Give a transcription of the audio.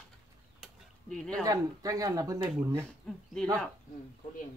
ดีแล้ว จังซั่น จังซั่นล่ะเพิ่นได้บุญเนี่ย ดีแล้ว เขาเลี้ยง